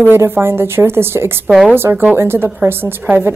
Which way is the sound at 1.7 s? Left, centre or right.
Right.